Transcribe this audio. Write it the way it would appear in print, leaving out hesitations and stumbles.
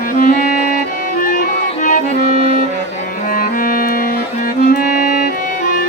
(no speech)